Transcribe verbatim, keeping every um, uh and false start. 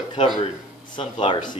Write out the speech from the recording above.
Covered sunflower seeds.